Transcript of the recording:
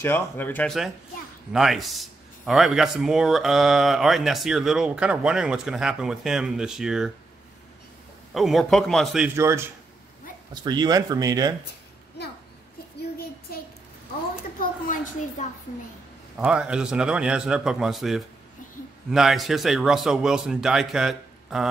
Is that what you're trying to say? Yeah. Nice. All right, we got some more. All right, Nassir Little. We're kind of wondering what's going to happen with him this year. Oh, more Pokemon sleeves, George. What? That's for you and for me, Dan. No, you can take all the Pokemon sleeves off of me. All right, is this another one? Yeah, it's another Pokemon sleeve. Nice. Here's a Russell Wilson die cut.